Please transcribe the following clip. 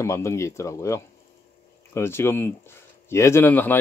만든 게 있더라고요. 그래서 지금 예전에는 하나.